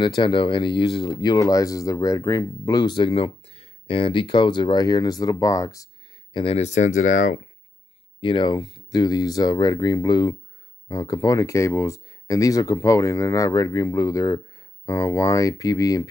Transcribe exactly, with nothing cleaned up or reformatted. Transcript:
Nintendo, and it uses utilizes the red, green, blue signal and decodes it right here in this little box, and then it sends it out, you know, through these uh, red, green, blue uh, component cables. And these are component; they're not red, green, blue. They're uh, Y, P B, and